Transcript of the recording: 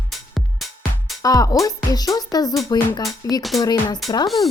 А ось і шоста зупинка – вікторина з правил.